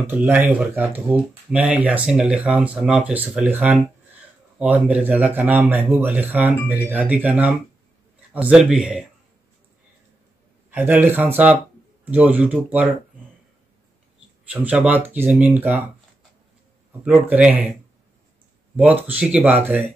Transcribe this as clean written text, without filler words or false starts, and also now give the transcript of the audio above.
रहमतुल्लाहि व बरकातुहू। मैं यासीन अली ख़ान सन ऑफ यूसुफ अली ख़ान और मेरे दादा का नाम महबूब अली ख़ान, मेरी दादी का नाम अफजल भी है। हैदर अली ख़ान साहब जो यूट्यूब पर शमशाबाद की ज़मीन का अपलोड करे हैं, बहुत खुशी की बात है।